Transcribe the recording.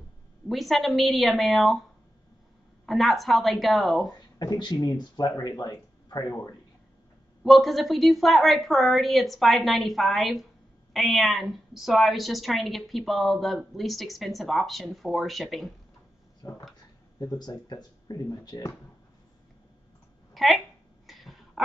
We send a media mail, and that's how they go. I think she means flat rate, like priority. Well, because if we do flat rate priority, it's $5.95. And so I was just trying to give people the least expensive option for shipping. So it looks like that's pretty much it. Okay.